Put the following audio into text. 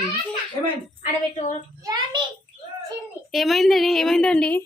ఏమైందండి? ఏమైందండి?